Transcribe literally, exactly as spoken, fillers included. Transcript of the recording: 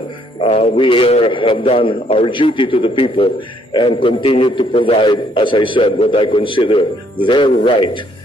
Uh, we have done our duty to the people and continue to provide, as I said, what I consider their right.